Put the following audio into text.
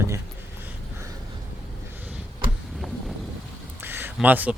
Масло.